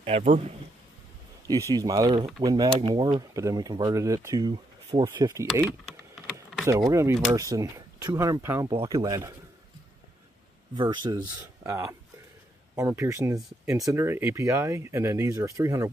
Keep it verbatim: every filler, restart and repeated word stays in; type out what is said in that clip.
Ever. Used to use my other Win Mag more, but then we converted it to four fifty-eight. So we're gonna be versing two hundred pound block of lead versus uh, armor piercing incendiary A P I, and then these are three hundred.